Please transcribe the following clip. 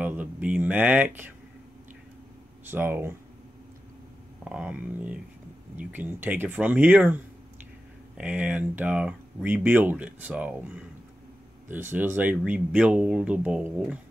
Brother BMac. So you can take it from here and rebuild it. So this is a rebuildable